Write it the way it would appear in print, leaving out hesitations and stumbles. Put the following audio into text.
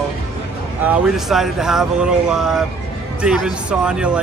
We decided to have a little Dave and Sonia